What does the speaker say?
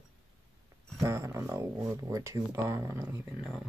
I don't know, World War II bomb, I don't even know.